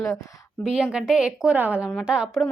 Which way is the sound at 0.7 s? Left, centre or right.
Centre.